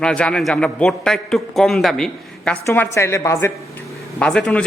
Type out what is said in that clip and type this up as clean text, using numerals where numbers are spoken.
আপনারা জানেন যে আমরা বোর্ডটা একটু কম দামি, কাস্টমার চাইলে বাজেট অনুযায়ী।